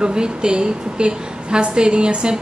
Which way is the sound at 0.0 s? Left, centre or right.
Right.